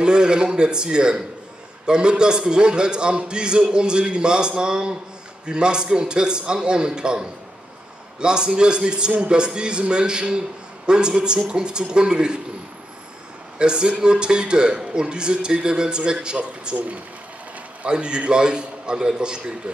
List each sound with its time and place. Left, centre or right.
0.0 s a man's voice: right
13.6 s a man's voice: right
16.7 s speech: right
17.8 s a man's voice: right